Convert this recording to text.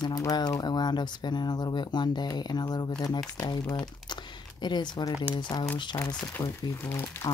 In a row and wound up spending a little bit one day and a little bit the next day, but it is what it is. I always try to support people.